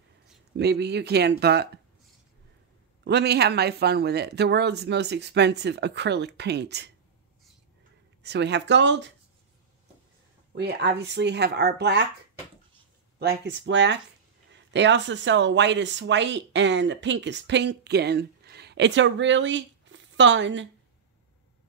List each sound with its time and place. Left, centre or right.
0.6 s speech: right
3.0 s speech: right
8.2 s speech: right
10.5 s speech: right
13.2 s speech: right